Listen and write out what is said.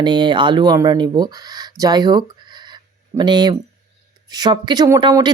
মানে আলু আমরা নিব। যাই হোক, মানে সব কিছু মোটামুটি।